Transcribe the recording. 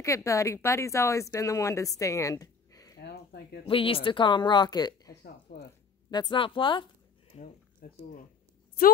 Look at Buddy. Buddy's always been the one to stand. I don't think that's We used to call him Rocket. That's not Fluff. That's not Fluff? Nope, that's Zora.